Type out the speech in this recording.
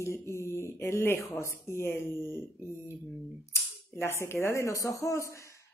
Y el lejos y la sequedad de los ojos.